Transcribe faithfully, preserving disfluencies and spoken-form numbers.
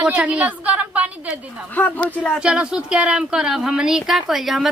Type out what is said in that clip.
एक गिलास गरम पानी दे देना। हां भौजी ला। चलो सुत के आराम कर, अब हमनी का कइल जा। हमर।